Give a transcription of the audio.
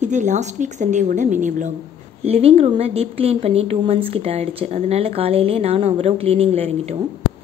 இது last week சண்டேவோட mini vlog. Living ரூமை deep clean பண்ணி 2 months கிட்ட ஆயிடுச்சு. அதனால காலையிலே நானும் அவரும் க்ளீனிங்கில் இறங்கிட்டோம்.